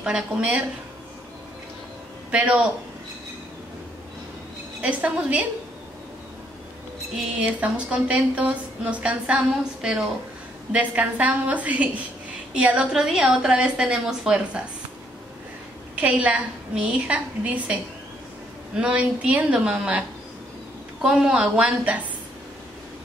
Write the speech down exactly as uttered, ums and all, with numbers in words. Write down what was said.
Para comer, pero estamos bien y estamos contentos. Nos cansamos, pero descansamos y, y al otro día otra vez tenemos fuerzas. Keila, mi hija, dice: no entiendo, mamá, ¿cómo aguantas?